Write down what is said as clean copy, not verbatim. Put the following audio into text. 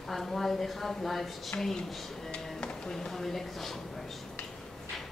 And why the half-lives change when you have electron conversion?